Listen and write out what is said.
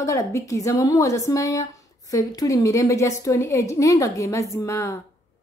Bikkiriza mwemuwoza simanya ffe tuli mirembe gya Stone Age, naye nga ge mazima.